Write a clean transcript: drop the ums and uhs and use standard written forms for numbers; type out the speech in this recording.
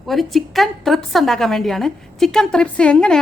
ഒരു chicken TRIPS ഉണ്ടാക്കാൻ വേണ്ടിയാണ്. ചിക്കൻ ട്രിപ്സ് എങ്ങനെയാണ്?